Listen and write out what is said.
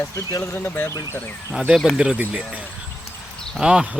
ಹೆಸರು ಕೇಳಿದ್ರೇನೆ ಭಯ ಬೀಳ್ತಾರೆ. ಅದೇ ಬಂದಿರೋದು ಇಲ್ಲಿ. ಹಾಂ.